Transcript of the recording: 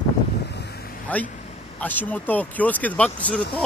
はい、足元を気をつけてバックすると。